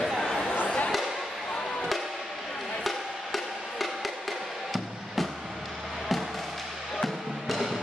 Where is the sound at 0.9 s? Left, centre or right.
Centre.